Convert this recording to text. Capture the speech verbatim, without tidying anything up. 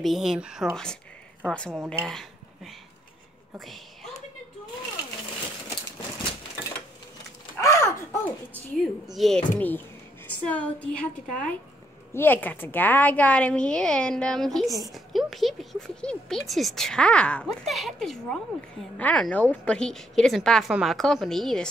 Be him, or else, or else I'm gonna die. Okay. Open the door. Ah! Oh, it's you. Yeah, it's me. So, do you have the guy? Yeah, I got the guy. I got him here, and um, he's Okay. he, he he he beats his child. What the heck is wrong with him? I don't know, but he he doesn't buy from my company either.